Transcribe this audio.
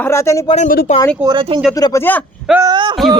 રાતે નહીં પડે ને બધું પાણી કોરે થઈને જતું રહે પછી. હા.